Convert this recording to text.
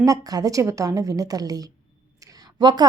కథ చెబుతాను విను తల్లి. ఒక